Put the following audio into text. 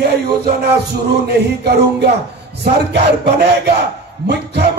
ये योजना शुरू नहीं करूंगा, सरकार बनेगा, मुख्य।